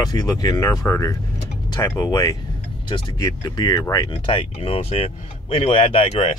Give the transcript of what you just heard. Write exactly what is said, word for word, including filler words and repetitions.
Scruffy looking nerf herder type of way, just to get the beard right and tight, you know what I'm saying? Anyway, I digress.